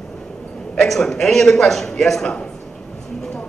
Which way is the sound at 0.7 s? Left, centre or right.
Centre.